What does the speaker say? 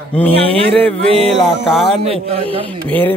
Mire, ve la carne. Mire.